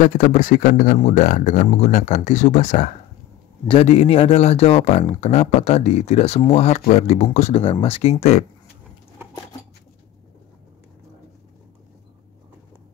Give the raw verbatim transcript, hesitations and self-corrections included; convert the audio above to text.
Kita bersihkan dengan mudah dengan menggunakan tisu basah. Jadi ini adalah jawaban kenapa tadi tidak semua hardware dibungkus dengan masking tape.